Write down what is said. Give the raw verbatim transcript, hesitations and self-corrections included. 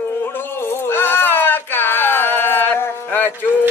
ᱟᱠᱟᱱ।